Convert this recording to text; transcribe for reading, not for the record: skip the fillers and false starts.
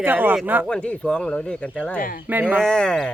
จะออกเนาะ วันที่2เราเรียกกันจะไล่ แม่นบ่ เออ